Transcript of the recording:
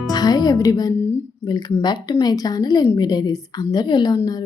Hi everyone, welcome back to my channel NB Diaries. అందరూ ఎలా ఉన్నారు?